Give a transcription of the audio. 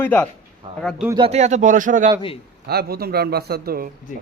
দুই দাঁত। কাকা, দুই দাঁতে এত বড় সড়ো গাভী। হ্যাঁ, প্রথম রাউন্ড বাচ্চা তো। জি।